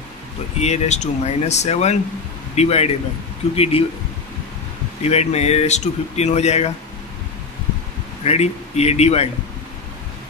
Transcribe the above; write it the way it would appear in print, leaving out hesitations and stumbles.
तो a raise to -7 divided by, क्योंकि divide में ए रेस टू 15 हो जाएगा। रेडी, ये डिवाइड।